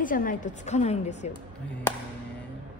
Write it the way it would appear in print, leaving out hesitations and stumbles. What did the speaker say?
じゃないとつかないんですよ。へ。